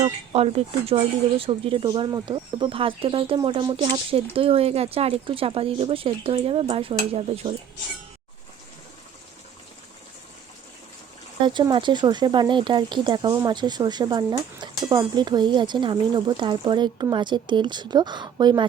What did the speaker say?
অল্প একটু জল দিয়ে দেবো সবজিটা ডোবার মতো। ভাজতে ভাজতে মোটামুটি হাফ সেদ্ধই হয়ে গেছে, আর একটু চাপা দিয়ে দেবো, সেদ্ধ হয়ে যাবে, বাস হয়ে যাবে ঝোল। হচ্ছে মাছের সর্ষে বান্না, এটা আর কি দেখাবো। মাছের সর্ষে বান্না তো কমপ্লিট হয়েই গেছে, নামিয়ে নেবো। তারপরে একটু মাছের তেল ছিল, ওই মাছ।